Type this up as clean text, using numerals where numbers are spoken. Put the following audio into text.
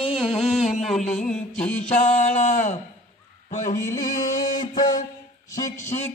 मुलींची शाळा पहिलीच शिक्षिका.